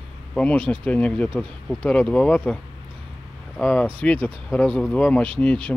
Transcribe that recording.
По мощности они где-то 1,5-2 ватта, а светят раза в два мощнее, чем